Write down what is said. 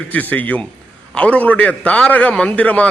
செய்யும். அவர்களுடைய தாரக மந்திரமாக.